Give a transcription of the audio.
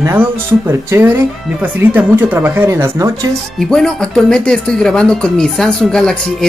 Súper chévere, me facilita mucho trabajar en las noches. Y bueno, actualmente estoy grabando con mi Samsung Galaxy.